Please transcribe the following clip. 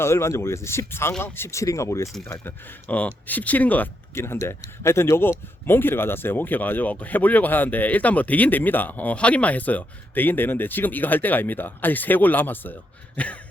얼마인지 모르겠어요. 14인가 17인가 모르겠습니다. 하여튼 17인 것 같긴 한데 하여튼 요거 몽키를 가져왔어요. 몽키 가져와서 해보려고 하는데 일단 뭐 되긴 됩니다. 확인만 했어요. 되긴 되는데 지금 이거 할 때가 아닙니다. 아직 3골 남았어요.